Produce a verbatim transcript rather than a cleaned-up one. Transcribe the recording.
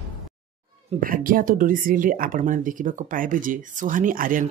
ଭାଗ୍ୟ ହାତ ଡୋରି ସିରିଏଲରେ ଆପଣମାନେ ଦେଖିବାକୁ ପାଇବେ ଯେ ସୁହାନୀ ଆର୍ୟନ।